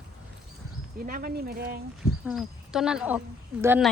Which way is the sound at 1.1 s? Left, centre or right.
Right.